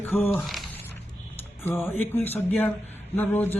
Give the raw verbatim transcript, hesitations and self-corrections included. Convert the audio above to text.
એકવીસ અગિયારના રોજ.